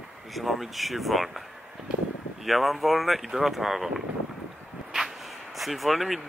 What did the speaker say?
Że mamy dzisiaj wolne. Ja mam wolne i Dorota ma wolne. Z tymi wolnymi.